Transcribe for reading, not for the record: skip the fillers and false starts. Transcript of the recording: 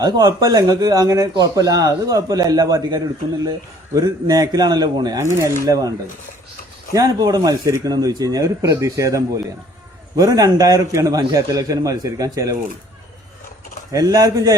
അത് കുഴപ്പമില്ല, നിങ്ങൾക്ക് അങ്ങനെ കുഴപ്പമില്ല, അത് കുഴപ്പമില്ല, എല്ലാ പാർട്ടിക്കാരും എടുക്കുന്നില്ല, ഒരു നേക്കിലാണല്ലോ പോണേ. അങ്ങനെയല്ല വേണ്ടത്. ഞാനിപ്പോൾ ഇവിടെ മത്സരിക്കണമെന്ന് വെച്ച് കഴിഞ്ഞാൽ ഒരു പ്രതിഷേധം പോലെയാണ്. വെറും 2000 റുപ്യാണ് പഞ്ചായത്ത് ഇലക്ഷന് മത്സരിക്കാൻ ചിലവുള്ളൂ. എല്ലാവർക്കും.